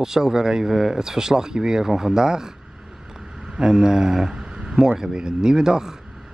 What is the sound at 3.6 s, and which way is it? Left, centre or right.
Speech, centre.